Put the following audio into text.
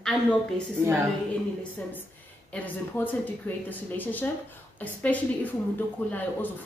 Annual basis, any lessons. It is important to create this relationship, especially if umuntu okhulayo.